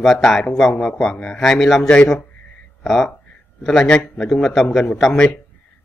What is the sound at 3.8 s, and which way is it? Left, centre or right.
Speech, centre.